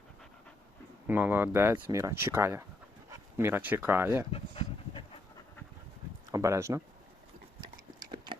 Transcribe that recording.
Молодець, Міра чекає. Міра чекає. Обережно.